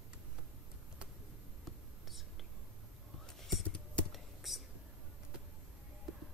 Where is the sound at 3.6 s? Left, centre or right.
Left.